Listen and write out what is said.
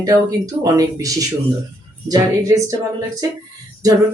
এটাও কিন্তু অনেক বেশি সুন্দর। যার এই ড্রেসটা ভালো লাগছে ঝটপট।